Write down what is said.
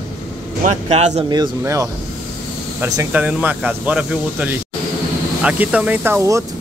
Uma casa mesmo, né, ó. Parecendo que tá dentro de uma casa. Bora ver o outro ali. Aqui também tá outro.